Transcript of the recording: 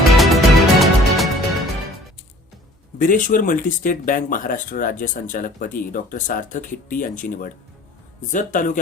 बिरेश्वर multi-state bank Maharashtra राज्य संचालकपदी doctor सार्थक हिट्टी यांची निवड. जत तालुक्यात.